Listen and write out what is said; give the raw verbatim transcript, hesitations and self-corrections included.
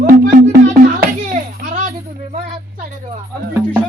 पण तुम्ही आधी हारा की, हारा आधी तुम्ही, मग साड्या देवा. आमची.